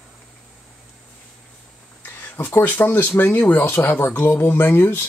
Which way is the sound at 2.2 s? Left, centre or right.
Left.